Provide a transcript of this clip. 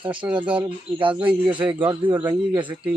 ধর গাছ ভেঙে গেছে, ঘর দুয়ার ভেঙে গেছে।